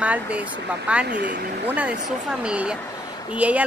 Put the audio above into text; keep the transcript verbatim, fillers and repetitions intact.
Mal de su papá ni de ninguna de su familia, y ella.